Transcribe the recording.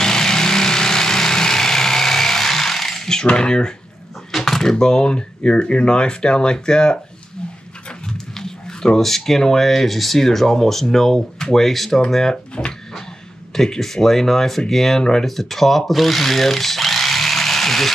Just run your knife down like that. Throw the skin away. As you see, there's almost no waste on that. Take your fillet knife again, right at the top of those ribs, and just